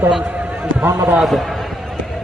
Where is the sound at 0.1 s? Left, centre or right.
Centre.